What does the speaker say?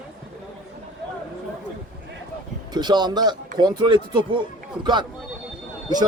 Köşe alanda kontrol etti topu Furkan. Dışarı.